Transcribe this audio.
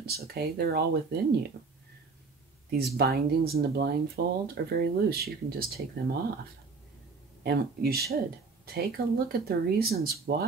Okay, they're all within you. These bindings in the blindfold are very loose. You can just take them off. And you should take a look at the reasons why.